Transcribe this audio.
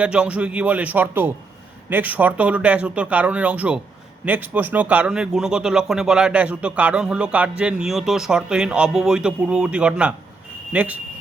অংশকে কি বলে? শর্ত। নেক্সট, শর্ত হলো ড্যাশ, উত্তর কারণের অংশ। নেক্সট প্রশ্ন, কারণের গুণগত লক্ষণে বলা হয় ড্যাশ, উত্তর কারণ হলো কার্যের নিয়ত শর্তহীন অব্যবহিত পূর্ববর্তী ঘটনা। নেক্সট।